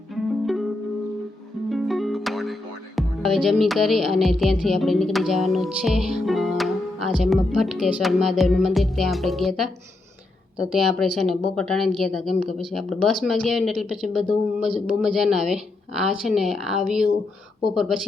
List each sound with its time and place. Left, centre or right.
0.1 s music: centre
1.7 s music: centre
10.7 s speech: centre